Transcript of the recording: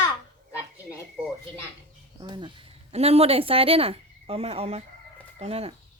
กัดที่ไหนโปะที่นั่น เอาไว้น่ะ อันนั้นมดแดงทรายเด้น่ะ ออกมา ออกมา ตรงนั้นน่ะ